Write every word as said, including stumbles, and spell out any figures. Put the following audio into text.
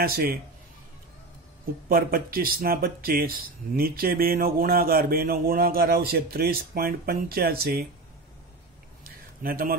ઉપર પચીસના પચીસ, નીચે બેનો ગુણાકાર, બેનો ગુણાકાર આવશે ત્રીસ પોઈન્ટ પંચ્યાસી અને તમારો.